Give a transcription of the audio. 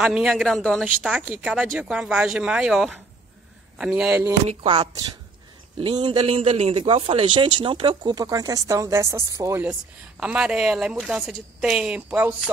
A minha grandona está aqui, cada dia com a vagem maior. A minha LM4. Linda, linda, linda. Igual eu falei, gente, não preocupa com a questão dessas folhas. Amarela, é mudança de tempo, é o sol.